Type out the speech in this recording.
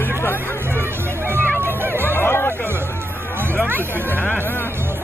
Çocuklar. Al bakalım. Şuradan tut şöyle. Ha.